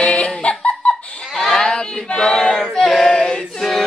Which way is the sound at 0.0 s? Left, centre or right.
Left.